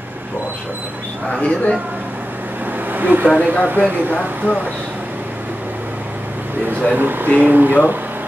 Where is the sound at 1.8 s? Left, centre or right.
Right.